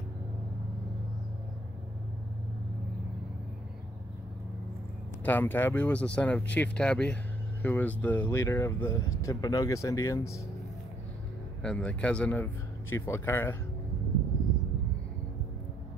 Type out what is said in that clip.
Tom Tabby was the son of Chief Tabby, who was the leader of the Timpanogos Indians and the cousin of Chief Walkara.